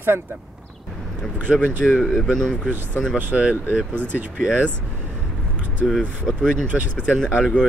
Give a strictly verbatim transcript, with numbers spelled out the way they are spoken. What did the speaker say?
Kwentem. W grze będzie, będą wykorzystane wasze pozycje G P S. W odpowiednim czasie specjalny algorytm.